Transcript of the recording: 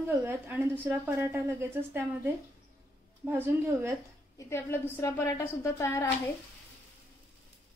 घेऊयात आणि दुसरा पराठा लगेचच त्यामध्ये भाजून घेऊयात. इथे आपला दुसरा पराठा सुद्धा तयार आहे.